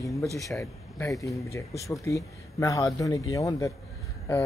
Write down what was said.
3 बजे शायद, 2:30-3 बजे उस वक्त ही मैं हाथ धोने गया हूँ अंदर।